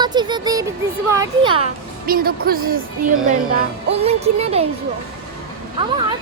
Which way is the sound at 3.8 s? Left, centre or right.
Centre.